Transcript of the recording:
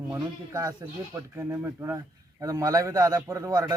म्हणून ती काय असेल ते पटकन मिटून. आता मला बी दादा परत वारडा.